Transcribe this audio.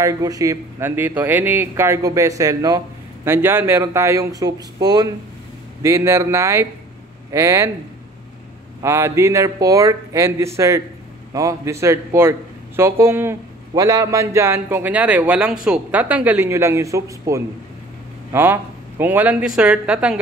Cargo ship nandito, any cargo vessel, no? Nandyan, meron tayong soup spoon, dinner knife, and dinner fork, and dessert, no? Dessert fork. So kung wala man dyan, kung kunyari walang soup, tatanggalin nyo lang yung soup spoon, no? Kung walang dessert, tatanggalin.